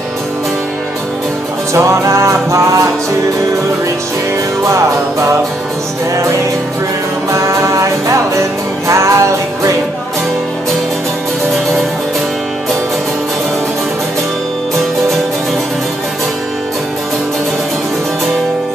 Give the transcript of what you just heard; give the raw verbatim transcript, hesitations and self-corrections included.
I'm torn apart to reach you above, staring through my melancholy grate.